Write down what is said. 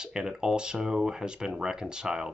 And it also has been reconciled.